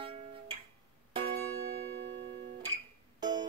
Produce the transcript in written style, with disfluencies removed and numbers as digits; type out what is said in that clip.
(no speech)